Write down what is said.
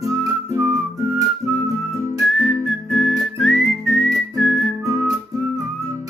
(no speech)